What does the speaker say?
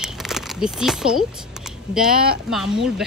بال sea salt، ده معمول.